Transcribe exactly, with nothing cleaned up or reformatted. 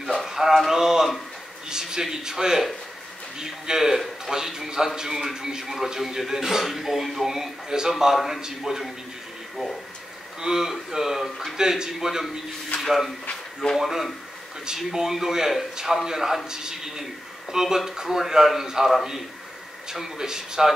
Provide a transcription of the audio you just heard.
하나는 이십 세기 초에 미국의 도시 중산층을 중심으로 전개된 진보운동에서 말하는 진보적 민주주의고, 그, 어, 그때 진보적 민주주의란 용어는 그 진보운동에 참여한 한 지식인인 허버트 크롤이라는 사람이 천구백십사